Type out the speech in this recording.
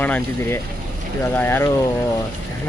ಅಂತಿದ್ದೀರಿ. ಇವಾಗ ಯಾರು.